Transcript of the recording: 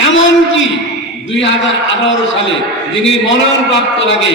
এমনকি 2018 সালে যিনি মনোনয়ন প্রাপ্ত লাগে।